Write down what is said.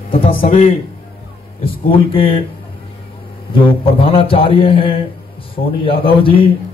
तथा सभी स्कूल के जो प्रधानाचार्य हैं सोनी यादव जी।